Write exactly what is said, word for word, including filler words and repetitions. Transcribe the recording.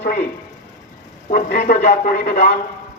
সহিত উদ্ধৃত যা করিবে দান।